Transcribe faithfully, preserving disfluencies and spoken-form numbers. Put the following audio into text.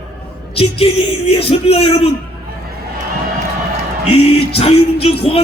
지키기 위해서입니다, 여러분. 이 자유민주공화.